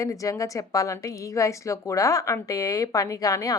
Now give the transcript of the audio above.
నిజంగా చెప్పాలంటే ఈ వయసులో కూడా అంటే ఏ పని గాని.